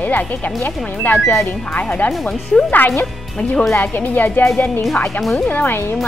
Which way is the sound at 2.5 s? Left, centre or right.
Left.